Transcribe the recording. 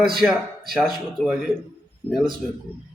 ಶಾಶ್ವತವಾಗಿ ನೆಲೆಸಬೇಕು.